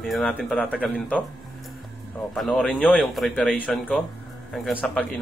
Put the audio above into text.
Hindi na natin patatagalin to. So, panoorin nyo yung preparation ko hanggang sa pag-inom.